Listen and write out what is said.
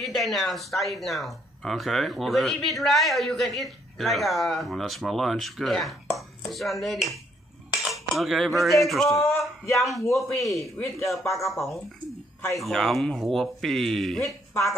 Eat that now. Start it now. Okay. Well, you can eat with rice or you can eat like a. Well, that's my lunch. Good. Yeah. This one ready. Okay, very interesting. ยำหัวปี with ปลากระป๋องไทย ยำหัวปี With ปลาก